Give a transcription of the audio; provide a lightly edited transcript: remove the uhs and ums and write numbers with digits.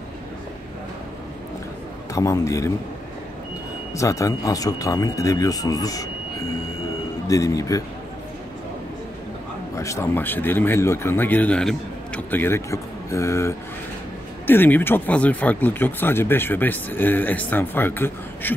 Tamam diyelim. Zaten az çok tahmin edebiliyorsunuzdur. Dediğim gibi baştan başla diyelim. Hello ekranına geri dönelim. Çok da gerek yok. Dediğim gibi çok fazla bir farklılık yok. Sadece 5 ve 5S'ten farkı şu.